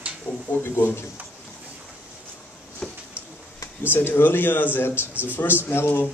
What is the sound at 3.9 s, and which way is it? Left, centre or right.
Speech, left.